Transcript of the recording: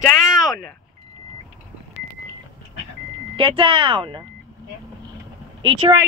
Down! Get down! Eat your ice.